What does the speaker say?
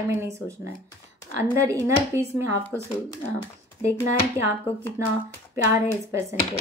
में नहीं सोचना है, अंदर इनर पीस में आपको देखना है कि आपको कितना प्यार है इस पर्सन के।